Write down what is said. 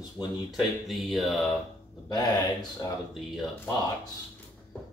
When you take the bags out of the box,